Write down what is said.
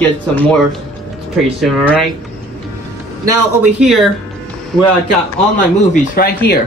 Get some more pretty soon, alright? Now over here, where I got all my movies right here.